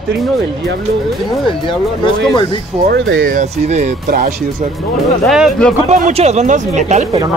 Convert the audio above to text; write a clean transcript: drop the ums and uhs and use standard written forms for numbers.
Trino del diablo, güey. El trino del diablo no es como el Big Four de así de thrash y eso. No, lo ocupan mucho las bandas metal, pero no.